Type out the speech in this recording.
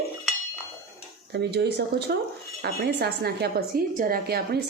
તમે જોઈ શકો છો, આપણે સાસ નાખ્યા પછી જરાકે આપણી.